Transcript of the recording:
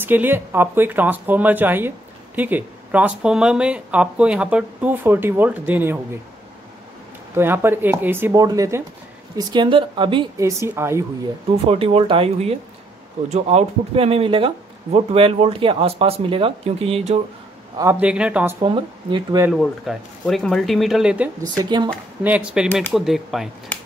इसके लिए आपको एक ट्रांसफार्मर चाहिए, ठीक है। ट्रांसफार्मर में आपको यहाँ पर 240 वोल्ट देने होंगे। तो यहाँ पर एक एसी बोर्ड लेते हैं, इसके अंदर अभी एसी आई हुई है, 240 वोल्ट आई हुई है। तो जो आउटपुट पे हमें मिलेगा वो 12 वोल्ट के आसपास मिलेगा, क्योंकि ये जो आप देख रहे हैं ट्रांसफार्मर ये 12 वोल्ट का है। और एक मल्टीमीटर लेते हैं जिससे कि हम अपने एक्सपेरिमेंट को देख पाएँ।